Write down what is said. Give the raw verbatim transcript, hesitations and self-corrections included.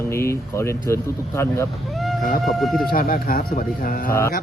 นี้ขอเรียนเชิญทุกๆท่านครับ ครับ ขอบคุณพี่สุชาติมากครับ สวัสดีครับ ครับ